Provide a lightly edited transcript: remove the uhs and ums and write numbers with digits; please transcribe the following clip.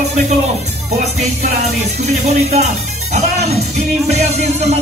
Kolo Považskej hitparády skupine Bonita a vám, milým priaznincom.